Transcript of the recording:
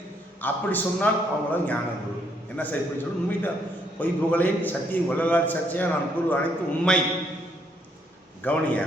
அப்படி சொன்னால் அவங்கள ஞான குரு. என்ன சார் இப்படி சொல்ல? உண்மைதான். பொய் புகழேன் சத்தியம் வள்ளலார் சர்ச்சையாக நான் கூறுவது அனைத்தும் உண்மை. கவனிங்க.